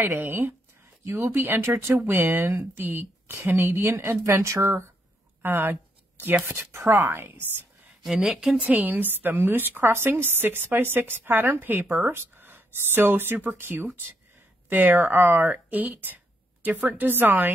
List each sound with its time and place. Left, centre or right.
0.0 s speech: right
5.4 s a sound: right
6.4 s speech: right
8.0 s a woman's voice: centre
8.5 s speech: centre